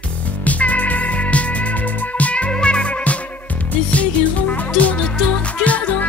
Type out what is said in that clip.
Les figurants tournent en cadence.